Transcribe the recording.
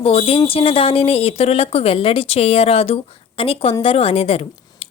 బోధించిన దానిని ఇతరులకు వెల్లడి చేయరాదు అని కొందరు అనెదరు.